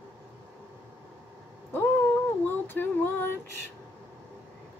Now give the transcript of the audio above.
Oh, a little too much.